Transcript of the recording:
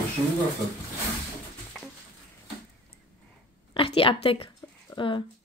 Was schon gesagt hat. Ach, die Abdeck.